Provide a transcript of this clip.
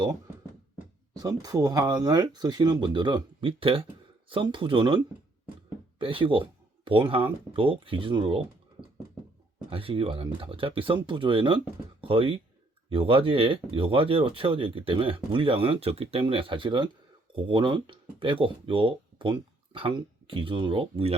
썸프항을 쓰시는 분들은 밑에 썸프조는 빼시고 본항도 기준으로 하시기 바랍니다. 어차피 썸프조에는 거의 여과제로 채워져 있기 때문에 물량은 적기 때문에 사실은 그거는 빼고 요 본항 기준으로 물량.